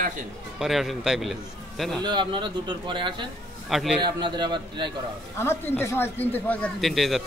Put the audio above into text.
আসেন। পরে আসেন তাই বলে, তাই না? বললেও আপনারা 2টোর পরে আসেন, আসলে আপনাদের আবার ট্রাই করা হবে। আমার 3টে সময়, 3টে সময়। 3টে।